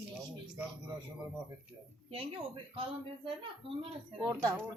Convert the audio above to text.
Yenge o kalın bezlerini at onlara ser. Orada.